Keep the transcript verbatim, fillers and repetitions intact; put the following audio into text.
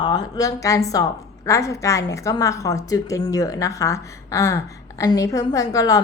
เรื่องการสอบราชการเนี่ยก็มาขอจุดกันเยอะนะคะอ่าอันนี้เพื่อนๆก็รอ